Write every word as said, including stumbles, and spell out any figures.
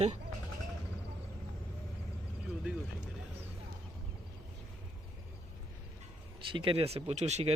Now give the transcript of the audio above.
শিকারি আছে, প্রচুর শিকারি।